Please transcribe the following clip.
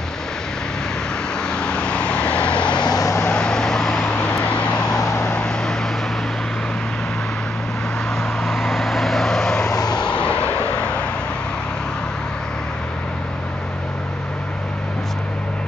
(no speech)